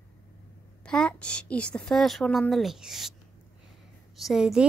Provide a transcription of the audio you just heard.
Patch is the first one on the list. So